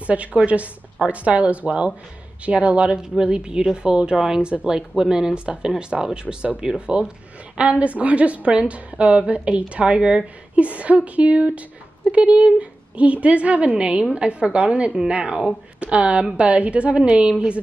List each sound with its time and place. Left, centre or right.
0.0 s a woman's voice: right